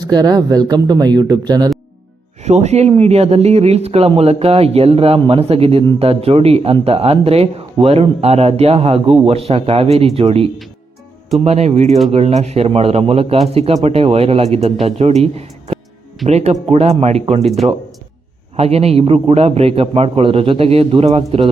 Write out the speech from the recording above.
ನಮಸ್ಕಾರ, welcome to my YouTube channel. Social ಮೀಡಿಯಾದಲ್ಲಿ ರೀಲ್ಸ್ಗಳ ಮೂಲಕ ಎಲ್ಲರ ಮನಸ್ಸಗೆದ್ದಂಥ ಜೋಡಿ ಅಂತ ಅಂದರೆ ವರುಣ್ ಆರಾಧ್ಯ ಹಾಗೂ ವರ್ಷ ಕಾವೇರಿ ಜೋಡಿ. ತುಂಬಾ ವಿಡಿಯೋಗಳನ್ನ ಶೇರ್ ಮಾಡೋದ್ರ ಮೂಲಕ ಸಿಕ್ಕಾಪಟ್ಟೆ ವೈರಲ್ ಆಗಿದ್ದಂಥ ಜೋಡಿ ಬ್ರೇಕಪ್ ಕೂಡ ಮಾಡಿಕೊಂಡಿದ್ರು. ಹಾಗೆಯೇ ಇಬ್ಬರು ಕೂಡ ಬ್ರೇಕಪ್ ಮಾಡ್ಕೊಳ್ಳೋದ್ರ ಜೊತೆಗೆ ದೂರವಾಗ್ತಿರೋದ್ರ.